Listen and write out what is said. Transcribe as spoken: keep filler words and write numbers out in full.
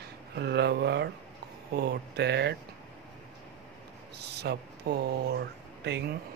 Rubber coated supporting.